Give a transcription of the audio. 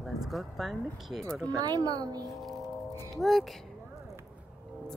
Let's go find the kid. A little My mommy. Look.